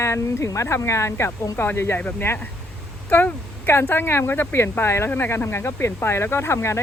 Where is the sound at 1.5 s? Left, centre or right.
Left.